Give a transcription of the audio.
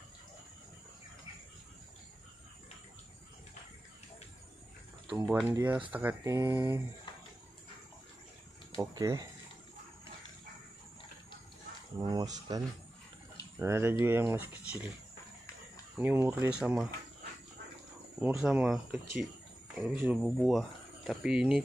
Pertumbuhan dia setakat ni okey, memuaskan. Dan ada juga yang masih kecil. Ini umur dia sama, umur sama, kecil, tapi sudah berbuah. Tapi ini